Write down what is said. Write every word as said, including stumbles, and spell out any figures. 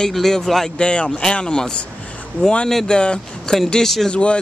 They live like damn animals. One of the conditions was.